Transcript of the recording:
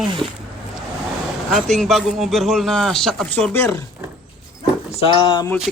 Ating bagong overhaul na shock absorber sa multi.